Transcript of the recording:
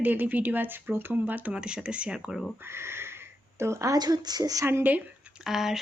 Daily video আজ প্রথমবার তোমাদের সাথে শেয়ার করব। তো আজ হচ্ছে সানডে, আর।